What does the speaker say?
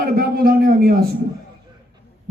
ব্যবধানে আমি আসব।